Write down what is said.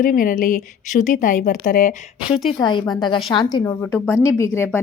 ಶ್ರುತಿ ತಾಯಿ ಬರ್ತಾರೆ. ಶ್ರುತಿ ತಾಯಿ ಬಂದಾಗ ಶಾಂತಿ ನೋಡ್ಬಿಟ್ಟು ಬನ್ನಿ ಬೀಗ್ರೆ ಬನ್ನಿ.